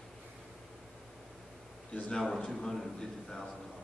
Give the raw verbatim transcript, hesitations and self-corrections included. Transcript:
Is now worth two hundred and fifty thousand dollars.